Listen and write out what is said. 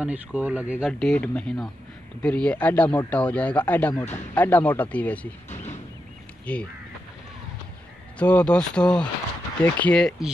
इसको लगेगा 1.5 महीना, तो फिर ये एडा मोटा हो जाएगा, एडा मोटा, एडा मोटा थी वैसी जी। तो दोस्तों देखिए।